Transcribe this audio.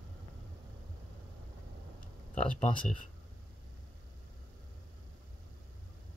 That's massive.